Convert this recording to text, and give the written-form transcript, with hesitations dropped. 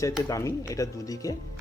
চাইতে দামি, এটা দুদিকে।